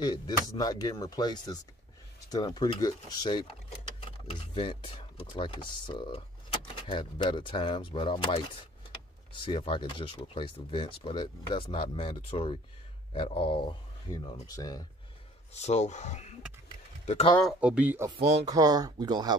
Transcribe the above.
This is not getting replaced. It's still in pretty good shape. This vent looks like it's had better times, but I might see if I could just replace the vents, but that's not mandatory at all. You know what I'm saying? So the car will be a fun car. We're gonna have